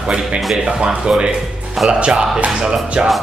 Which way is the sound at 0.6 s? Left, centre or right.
Right.